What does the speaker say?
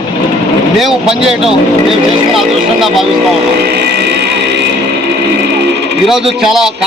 మేము పనిచేయటం మేము చేసుకున్న అదృష్టంగా భావిస్తూ ఉన్నాం. ఈరోజు చాలా.